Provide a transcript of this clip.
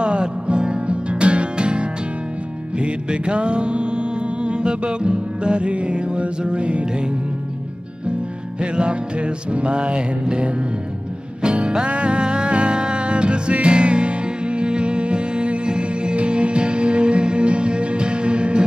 He'd become the book that he was reading. He locked his mind in fantasy.